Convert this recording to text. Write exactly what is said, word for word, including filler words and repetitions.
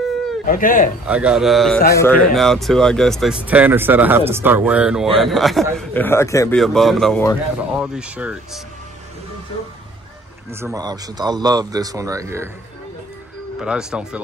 Okay. I got a shirt okay. now too. I guess they Tanner said I have to start wearing one. Yeah, I can't be a bum no more. Got all these shirts. These are my options. I love this one right here, but I just don't feel